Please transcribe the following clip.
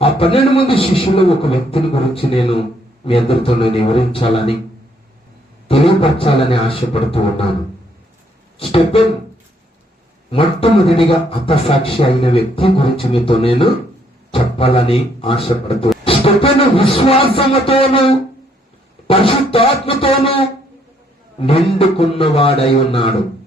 ఆ 12 మంది శిష్యుల్లో ఒక వ్యక్తిని గురించి నేను మీ అందరితో నేను వివరించాలని, తెలియపరచాలని ఆశపడుతూ ఉన్నాను. స్టెఫెన్ మొట్టమొదటిగా హతసాక్షి అయిన వ్యక్తి గురించి మీతో నేను చెప్పాలని ఆశపడుతూ, స్టెఫెను విశ్వాసముతోను పరిశుద్ధాత్మతోను నిండుకున్నవాడై ఉన్నాడు.